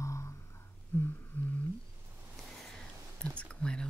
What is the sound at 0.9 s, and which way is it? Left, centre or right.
Humming, left.